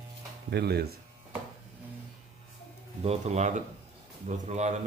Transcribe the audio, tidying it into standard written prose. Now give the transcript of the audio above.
Beleza. Do outro lado.